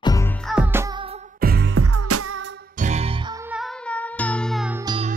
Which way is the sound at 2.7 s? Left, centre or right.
Right.